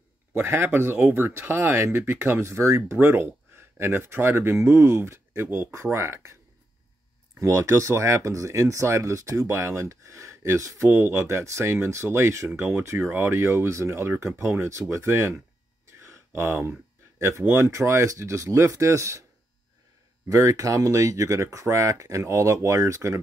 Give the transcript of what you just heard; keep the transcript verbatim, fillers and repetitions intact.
What happens over time, it becomes very brittle, and if tried to be moved, it will crack. Well, it just so happens the inside of this tube island is full of that same insulation going to your audios and other components within. Um, if one tries to just lift this, very commonly you're gonna crack and all that wire is gonna